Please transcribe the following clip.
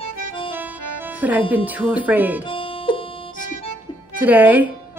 But I've been too afraid. Today,